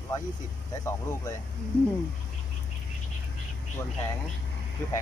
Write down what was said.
120 ใช้ 2 ลูกเลย ส่วนแผงคือแผง